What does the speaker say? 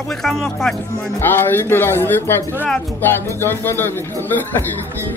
Pé ká mọ́ pàdé mọ́ ni. Àìgbéra ilé pàdé. Torí àtúntò. Tá a tún jọ ń gbọ́dọ̀ nìkan náà.